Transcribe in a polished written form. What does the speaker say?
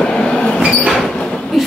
Il